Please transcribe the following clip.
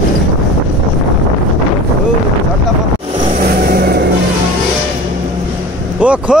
ओखो।